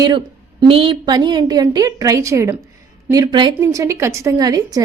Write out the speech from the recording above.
మీరు మీ పని ఏంటి అంటే ట్రై చేయడం. మీరు ప్రయత్నించండి, ఖచ్చితంగా అది.